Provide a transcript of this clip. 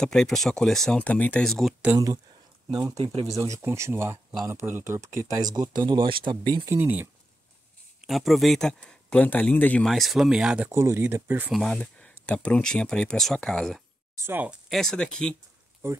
Para ir para sua coleção, também está esgotando. Não tem previsão de continuar lá no produtor, porque está esgotando o lote, está bem pequenininho. Aproveita, planta linda demais, flameada, colorida, perfumada, tá prontinha para ir para sua casa. Pessoal, essa daqui,